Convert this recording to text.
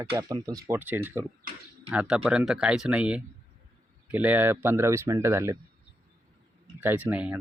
की आपण पण स्पॉट चेंज करू. आतापर्यंत काहीच नाही आहे. गेल्या 15-20 मिनटं झालेत, काहीच नाही.